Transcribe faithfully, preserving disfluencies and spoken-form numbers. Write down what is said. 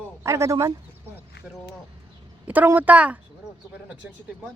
Ano ga duman? Pero Iturong mo ta. Siguro ko pero nagsensitive man.